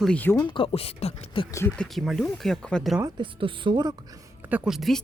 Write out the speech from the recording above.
Клейонка, ось такі малюнки, як квадрати, 140, також 200.